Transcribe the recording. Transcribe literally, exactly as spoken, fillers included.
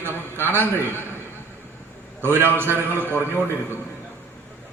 നമുക്ക് കാണാൻ കഴിയും, തൊഴിലവസരങ്ങൾ കുറഞ്ഞുകൊണ്ടിരിക്കുന്നു.